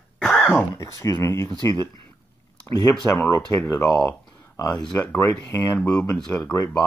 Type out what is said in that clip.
Excuse me. You can see that the hips haven't rotated at all. He's got great hand movement. He's got a great body.